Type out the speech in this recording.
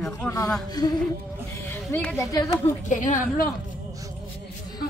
Con nó là. Mấy cái để chơi có một chuyện làm luôn.